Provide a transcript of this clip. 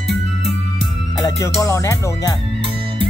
Hay là chưa có lo nét luôn nha.